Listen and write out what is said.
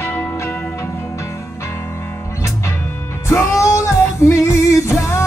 Don't let me down.